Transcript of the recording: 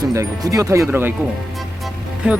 이거 굿이어 타이어 들어가 있고.